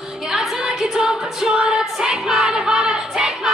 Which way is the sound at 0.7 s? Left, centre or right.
Centre.